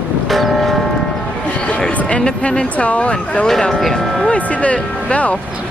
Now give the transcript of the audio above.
There's Independence Hall in Philadelphia. Oh, I see the bell.